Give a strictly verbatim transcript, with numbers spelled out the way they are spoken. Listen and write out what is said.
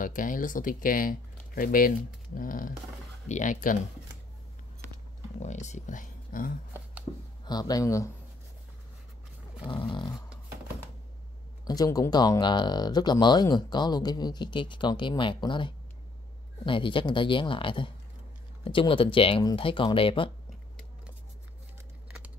Cái Luxottica Ray-Ban uh, The Icon. Quay xíu đây. Đó. Hộp đây mọi người. À, nói chung cũng còn uh, rất là mới người, có luôn cái, cái, cái, còn cái mạc của nó đây. Cái này thì chắc người ta dán lại thôi. Nói chung là tình trạng mình thấy còn đẹp á.